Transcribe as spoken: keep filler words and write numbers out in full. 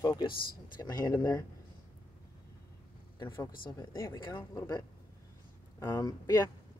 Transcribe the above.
Focus. Let's get my hand in there. Gonna focus a little bit. There we go, a little bit. Um, but yeah,